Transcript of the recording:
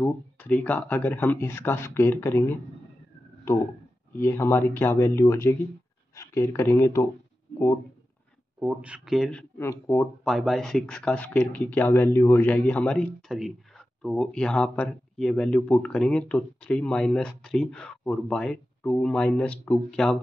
√3 का अगर हम इसका स्क्वायर करेंगे तो ये हमारी क्या वैल्यू हो जाएगी, स्क्वायर करेंगे तो cot square cot pi by 6 का स्क्वायर की क्या वैल्यू हो जाएगी हमारी 3। तो यहाँ पर ये वैल्यू पुट करेंगे तो 3 माइनस 3 और बाय 2 माइनस 2 क्या।